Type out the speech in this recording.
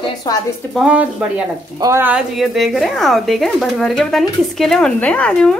हैं, स्वादिष्ट बहुत बढ़िया लगते हैं। और आज ये देख रहे हैं आप, देख रहे हैं भर भर के, पता नहीं किसके लिए बन रहे हैं आज हम।